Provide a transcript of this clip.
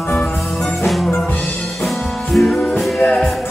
Juliet.